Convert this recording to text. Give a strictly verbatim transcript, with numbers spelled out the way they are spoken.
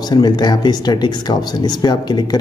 Option मिलता है यहाँ पे स्टैटिक्स का ऑप्शन, इस पर आप क्लिक करें।